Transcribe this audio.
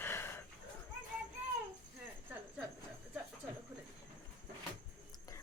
হ্যাঁ, চলো চলো চলো চলো চলো, খুলে দিই।